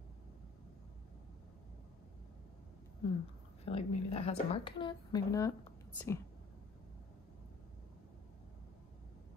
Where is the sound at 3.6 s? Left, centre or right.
Centre.